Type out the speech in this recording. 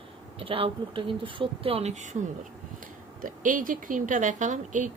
এটা আউটলুকটা কিন্তু সত্যি অনেক সুন্দর। তো এই যে ক্রিমটা দেখালাম, এই